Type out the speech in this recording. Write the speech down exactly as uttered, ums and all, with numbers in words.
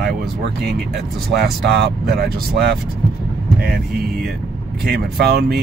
I was working at this last stop that I just left, and he came and found me.